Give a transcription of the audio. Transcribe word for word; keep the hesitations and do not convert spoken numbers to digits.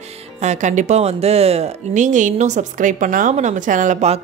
கண்டிப்பாக வந்து நீங்கள் இன்னும் சப்ஸ்கிரைப் பண்ணாமல் நம்ம சேனலை பார்க்க.